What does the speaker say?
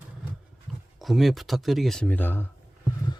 구매 부탁드리겠습니다.